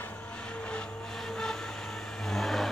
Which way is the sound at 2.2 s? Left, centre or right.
Centre.